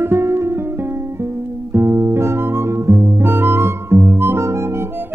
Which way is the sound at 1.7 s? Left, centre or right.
Right.